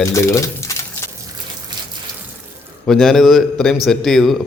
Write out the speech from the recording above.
കല്ലുകൾ. അപ്പോൾ ഞാനിത് ഇത്രയും സെറ്റ് ചെയ്തു.